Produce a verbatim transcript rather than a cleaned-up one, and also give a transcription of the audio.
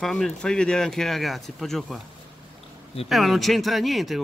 Fammi, fai vedere anche ai ragazzi, appoggio qua. Eh, ma non c'entra niente.